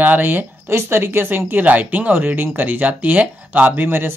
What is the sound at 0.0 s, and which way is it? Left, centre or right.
Speech, right.